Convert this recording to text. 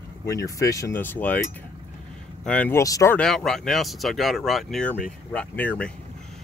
when you're fishing this lake. And we'll start out right now, since I got it right near me.